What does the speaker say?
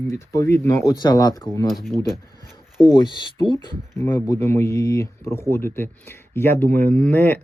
Відповідно, оця латка у нас буде ось тут. Ми будемо її проходити. Я думаю, не